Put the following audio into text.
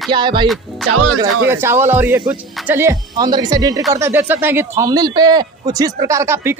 क्या है भाई, चावल लग रहा है, ठीक है, चावल और ये कुछ। चलिए अंदर की साइड एंट्री करते हैं। देख सकते हैं कि थंबनेल पे कुछ इस प्रकार का पिक।